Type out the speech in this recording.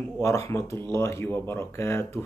Warahmatullahi wabarakatuh.